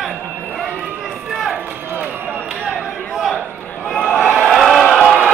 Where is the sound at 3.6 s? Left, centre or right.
Left.